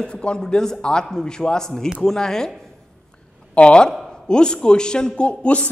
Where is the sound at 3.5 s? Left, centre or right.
Left.